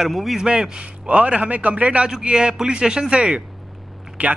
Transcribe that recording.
Movies में। और हमें कंप्लेंट आ चुकी है पुलिस स्टेशन से। क्या?